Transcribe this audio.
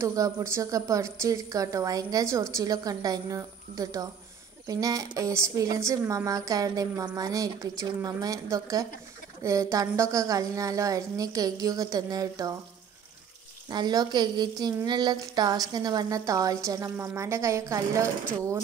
തുക പിടിച്ചൊക്കെ പറിച്ചെടുക്കുക കേട്ടോ. ഭയങ്കര ചൊറിച്ചിലൊക്കെ ഉണ്ടായിരുന്നു ഇത് കേട്ടോ. പിന്നെ എക്സ്പീരിയൻസ് ഉമ്മമാക്കായതുകൊണ്ട് ഉമ്മമാനെ ഏൽപ്പിച്ചു. ഉമ്മമ്മ ഇതൊക്കെ തണ്ടൊക്കെ കളഞ്ഞാലോ അരിഞ്ഞ് കഴുകിയൊക്കെ തന്നെ കേട്ടോ. നല്ല കഴുകിയിട്ട് ഇങ്ങനെയുള്ള ടാസ്ക് എന്ന് പറഞ്ഞാൽ താളിച്ചണം. ഉമ്മമാന്റെ കൈയൊക്കെ നല്ല ചോന്ന്.